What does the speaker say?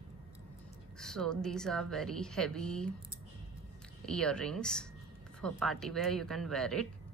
So these are very heavy earrings for party wear, you can wear it.